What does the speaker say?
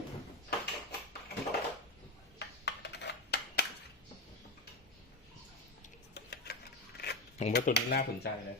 ผมว่าตัวนี้น่าสนใจเลย